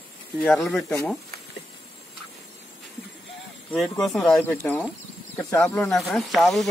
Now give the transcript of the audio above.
ఈ ఎర్రలు పెట్టాము, వేటి కోసం రాయి పెట్టాము. ఇక్కడ చేపలు ఉన్నాయి ఫ్రెండ్స్. చేపలు.